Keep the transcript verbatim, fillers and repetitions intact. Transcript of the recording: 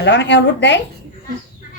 ระวังแอลรุดเด้